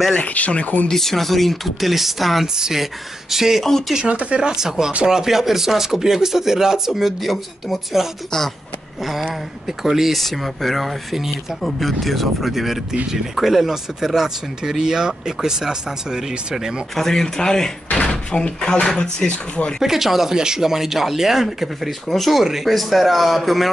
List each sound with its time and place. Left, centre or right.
0.2 s speech: left
0.8 s speech: centre
2.4 s speech: centre
4.0 s speech: right
4.5 s speech: centre
9.7 s speech: centre
10.1 s speech: centre
16.9 s speech: centre
17.9 s door: left
18.9 s speech: left
19.8 s speech: centre